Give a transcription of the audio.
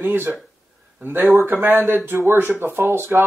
Nebuchadnezzar. And they were commanded to worship the false god.